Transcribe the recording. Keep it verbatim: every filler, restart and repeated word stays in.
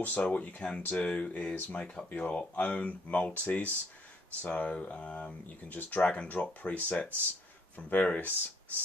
Also, what you can do is make up your own multis. So um, you can just drag and drop presets from various